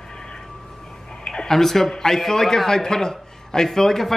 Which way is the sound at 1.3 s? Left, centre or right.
Centre.